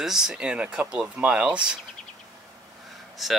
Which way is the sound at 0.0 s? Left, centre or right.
Centre.